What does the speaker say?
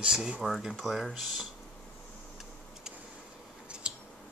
See Oregon players.